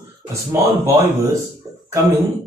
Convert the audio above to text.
A small boy was coming.